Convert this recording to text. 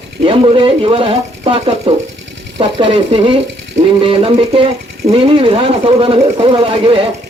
ಎಂಬುದೇ ಇವರ ತಾಕತ್ತು. ಸಕ್ಕರೆ ಸಿಹಿ, ನಿಂಬೆ ನಂಬಿಕೆ, ನೀಲಿ ವಿಧಾನಸೌಧಗಳಾಗಿವೆ.